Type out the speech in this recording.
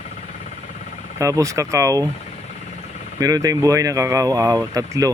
Tapos kakao. Meron tayong buhay na kakao, tatlo.